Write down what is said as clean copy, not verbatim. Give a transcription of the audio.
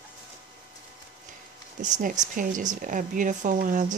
This next page is a beautiful one.